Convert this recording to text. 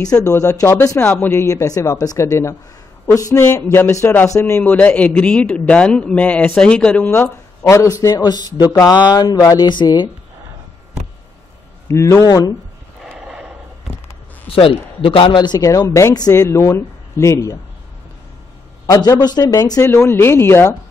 Sir, 2024 में आप मुझे ये पैसे वापस कर देना। उसने या मिस्टर आसिम ने बोला एग्रीड, डन, मैं ऐसा ही करूंगा। और उसने उस दुकान वाले से लोन, सॉरी दुकान वाले से कह रहा हूं, बैंक से लोन ले लिया। अब जब उसने बैंक से लोन ले लिया।